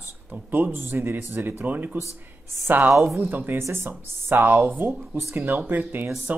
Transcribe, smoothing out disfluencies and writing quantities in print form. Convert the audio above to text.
Então, todos os endereços eletrônicos, salvo, então tem exceção, salvo os que não pertençam.